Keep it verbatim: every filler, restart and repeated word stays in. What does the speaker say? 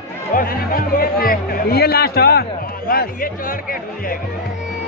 ये लास्ट है। बस ये चढ़ के ढूंढ जाएगा।